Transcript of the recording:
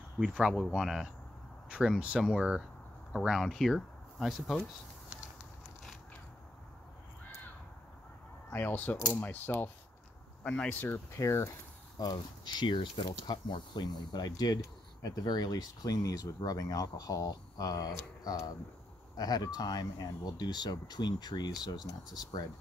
We'd probably want to trim somewhere around here, I suppose. I also owe myself a nicer pair of shears that'll cut more cleanly, but I did at the very least clean these with rubbing alcohol ahead of time, and will do so between trees so as not to spread.